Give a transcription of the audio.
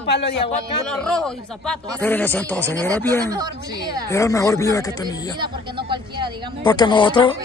Palo de aguacate. Rojo y zapatos. Pero en ese entonces era bien. Era la mejor vida que tenía. Porque no cualquiera, digamos. Porque nosotros.